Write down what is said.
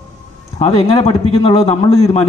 അതെങ്ങനെ പഠിപ്പിക്കുന്നുള്ളത് നമ്മൾ തീരുമാനിക്കും.